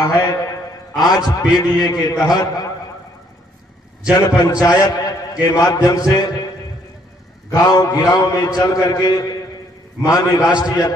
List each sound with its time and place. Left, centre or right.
0.9 s a man's voice: left
4.4 s a man's voice: left
7.4 s a man's voice: left